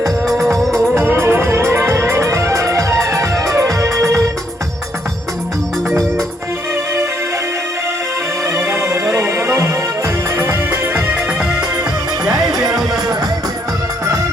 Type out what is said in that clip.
જય ભૈરવ દાદા.